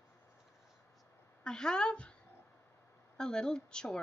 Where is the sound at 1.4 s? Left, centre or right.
Centre.